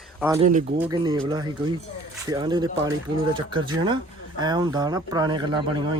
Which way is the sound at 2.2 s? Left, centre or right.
Centre.